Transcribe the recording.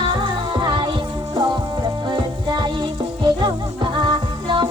ก็จะเปิดใจให้เข้ามาลอง